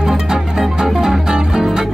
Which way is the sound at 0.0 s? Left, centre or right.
Centre.